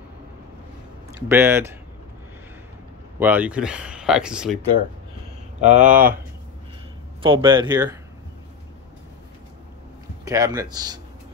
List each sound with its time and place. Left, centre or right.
1.3 s speech: centre
3.2 s speech: centre
5.6 s speech: right
7.2 s speech: centre
10.2 s speech: centre